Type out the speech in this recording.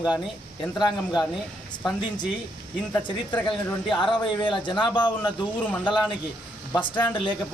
కానీ యంత్రాంగం కానీ స్పందించి ఇంత చరిత్ర కలిగినటువంటి 60,000 జనాభా ఉన్న దువ్వూరు మండలానికి బస్టాండ్.